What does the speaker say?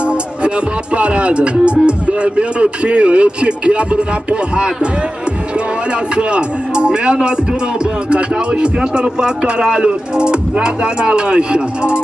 Cê é mó parada. 2 minutinhos, eu te quebro na porrada. Então olha só, menor tu não banca, tá ostentando pra caralho, nada na lancha.